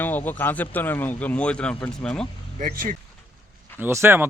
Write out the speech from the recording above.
ఒక కాన్సెప్ట్తో మేము మూవ్ అవుతున్నాం ఫ్రెండ్స్. మేము బెడ్షీట్ వస్తాయా?